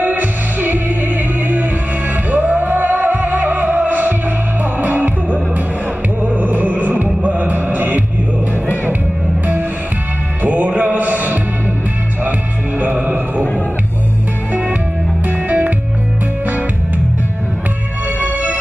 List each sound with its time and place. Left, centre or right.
0.0 s music: right
7.2 s mantra: right
10.4 s music: right
14.5 s music: right
18.3 s music: right